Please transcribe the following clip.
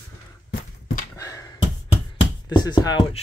This is how it